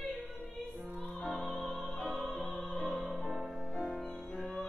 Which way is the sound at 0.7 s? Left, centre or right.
Right.